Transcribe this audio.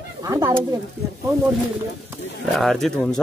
हार जित हुन्छ।